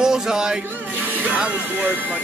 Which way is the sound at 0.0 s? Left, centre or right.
Centre.